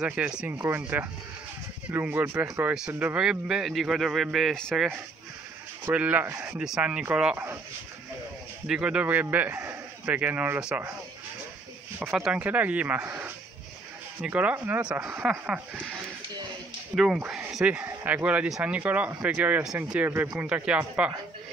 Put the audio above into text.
Che si incontra lungo il percorso dovrebbe, dico dovrebbe essere quella di San Nicolò. Dico dovrebbe perché non lo so. Ho fatto anche la rima. Nicolò, non lo so. Dunque, sì, è quella di San Nicolò, perché ora il sentiero per Punta Chiappa.